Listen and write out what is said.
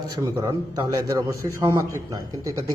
সমীকরণ, তাহলে এদের অবশ্যই সমমাত্রিক নয়, কিন্তু এটা।